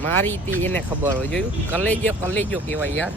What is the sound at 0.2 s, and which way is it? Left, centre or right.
Speech, centre.